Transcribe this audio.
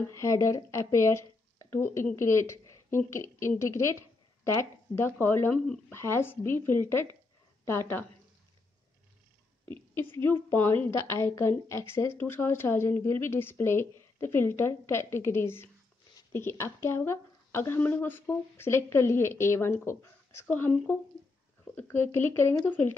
Header appear to integrate that the column has be filtered data. If you point the icon access 2000 will be display the filter categories. देखिए अब क्या होगा, अगर हम लोग उसको select कर लिए A1 को, उसको हमको क्लिक करेंगे तो फिल्टर।